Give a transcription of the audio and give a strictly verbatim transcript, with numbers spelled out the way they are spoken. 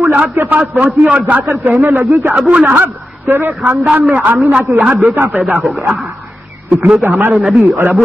लहब के पास पहुंची और जाकर कहने लगी कि अबू लहब, तेरे खानदान में आमीना के यहाँ बेटा पैदा हो गया। इसलिए कि हमारे नबी और अबू।